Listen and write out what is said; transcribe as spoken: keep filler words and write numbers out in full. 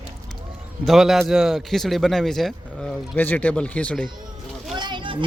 ધવલે આજ ખીચડી બનાવી છે, વેજીટેબલ ખીચડી.